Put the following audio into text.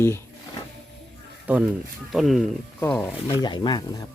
ต้นก็ไม่ใหญ่มากนะครับ